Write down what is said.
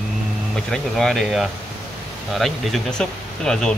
Mình sẽ đánh một roi để đánh để dùng cho sub, tức là dồn.